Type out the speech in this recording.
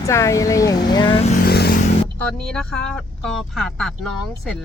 ใจอะไรอย่างเงี้ย ตอนนี้นะคะก็ผ่าตัดน้องเสร็จ